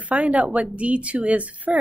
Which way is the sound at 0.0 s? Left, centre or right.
Right.